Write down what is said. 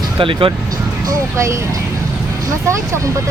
Talikod? Oo, kay masakit siya kung.